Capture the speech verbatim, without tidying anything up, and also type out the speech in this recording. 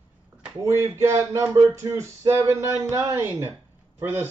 We've got number two seven nine nine for the